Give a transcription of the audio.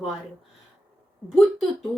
Будь то.